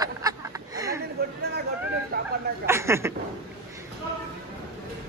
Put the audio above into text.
నేను కొట్టినా కొట్టినా స్టాప్ అన్నాక.